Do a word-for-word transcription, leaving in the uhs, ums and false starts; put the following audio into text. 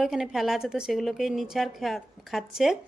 এখানে ফেলা আছে, তো সেগুলোকেই নিচ্ছে আর খাচ্ছে।